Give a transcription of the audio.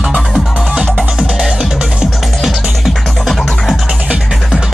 (no speech)